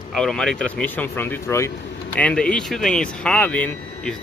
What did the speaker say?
Automatic transmission from Detroit. And the issue that is having is